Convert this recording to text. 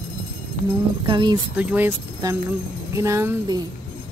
Nunca he visto yo esto tan grande.